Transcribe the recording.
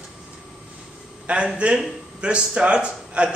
And then press start. At